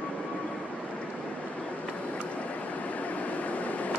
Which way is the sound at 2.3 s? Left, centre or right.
Left.